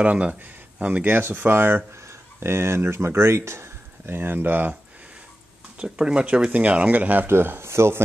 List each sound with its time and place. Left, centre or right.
0.0 s speech: right
1.1 s speech: right
2.0 s speech: right
5.8 s speech: right
7.2 s speech: right